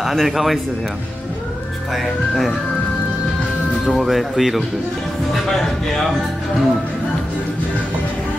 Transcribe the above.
안에 가만히 있으세요. 축하해. 네. 이종업의 브이로그. 스탠바이 할게요.